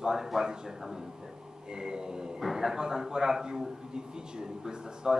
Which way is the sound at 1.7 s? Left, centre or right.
Right.